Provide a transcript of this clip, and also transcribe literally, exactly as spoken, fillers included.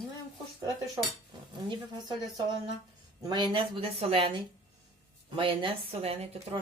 Ну, я вам хочу сказати, що ніби фасоля солена, майонез буде солений. Майонез солений, то трошки.